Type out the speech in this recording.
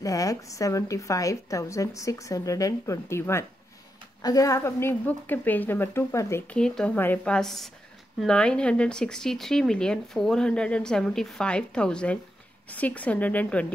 963,475,621। अगर आप अपनी बुक के पेज नंबर 2 पर देखें तो हमारे पास 963,475,620।